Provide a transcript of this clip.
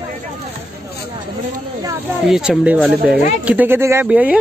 ये चमड़े वाले बैग है। कितने कितने का है भैया ये?